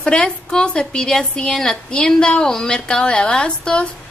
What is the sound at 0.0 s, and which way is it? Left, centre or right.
A woman's voice, centre.